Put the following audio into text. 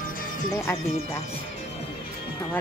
Hindi, Adidas.